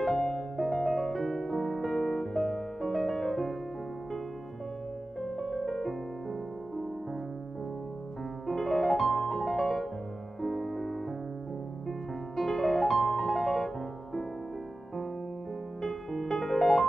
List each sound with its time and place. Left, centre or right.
0.0 s music: centre
5.2 s music: centre
8.5 s music: centre
12.4 s music: centre
15.8 s music: centre